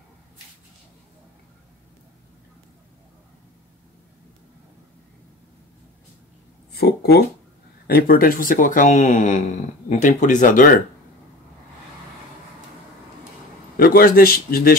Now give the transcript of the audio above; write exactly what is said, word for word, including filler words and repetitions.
Focou. É importante você colocar um, um temporizador. Eu gosto de, de deixar